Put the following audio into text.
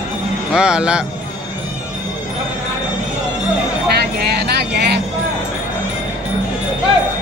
เออละ หน้าแย่หน้าแย่